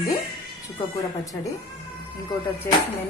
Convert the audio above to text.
ఇది చుక్కకూర పచ్చడి. ఇంకోటి వచ్చేసి.